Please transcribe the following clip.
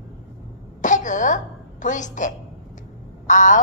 태그, V step.